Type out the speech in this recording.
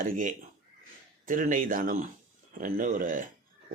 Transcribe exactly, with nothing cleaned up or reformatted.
அருகே திருநெய்தானம் என்று ஒரு.